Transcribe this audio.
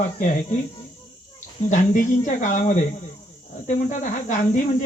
वाक्य आहे की गांधीजींच्या काळामध्ये ते म्हणतात, हा गांधी म्हणजे.